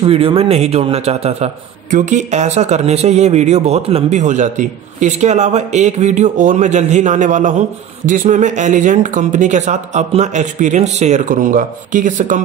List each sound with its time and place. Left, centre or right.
0.0 s a man's voice: right